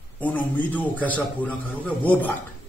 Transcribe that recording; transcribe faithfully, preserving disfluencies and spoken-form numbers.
उन उम्मीदों को कैसा पूरा करोगे, वो बात।